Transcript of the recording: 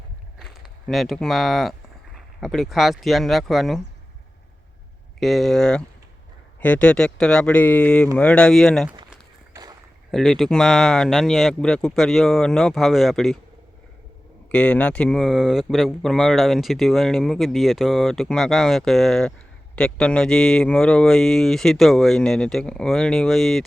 ને ટૂંકમાં આપણી ખાસ ધ્યાન રાખવાનું કે હેઠે ટ્રેક્ટર આપણી મળાવીએ ને એટલે ટૂંકમાં નાની એક બ્રેક ઉપર જો ન ફાવે આપણી, કે નાથી એક બ્રેક ઉપર મળાવીને સીધી વળણી મૂકી દઈએ તો ટૂંકમાં કાં હોય કે ટ્રેક્ટરનો જે મોરો હોય એ સીધો હોય ને વળણી હોય.